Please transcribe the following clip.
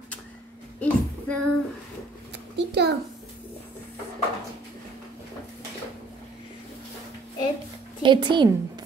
It's the 18th.